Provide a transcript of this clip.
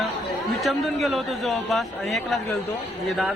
मी चमदून गेलो होतो जवळपास आणि एकलाच गेलतो, म्हणजे दादा.